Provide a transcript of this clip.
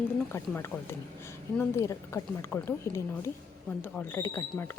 Cut ಮಾಡ್ಕೊಳ್ತೀನಿ. ಇನ್ನೊಂದು ಎರಡು ಕಟ್ ಮಾಡಿಕೊಂಡು ಇಲ್ಲಿ ನೋಡಿ, ಒಂದು ಆಲ್ರೆಡಿ ಕಟ್ ಮಾಡ್ಕೊಂಡು.